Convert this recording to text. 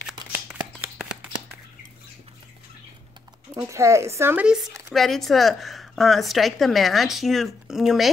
Okay, somebody's ready to strike the match. You may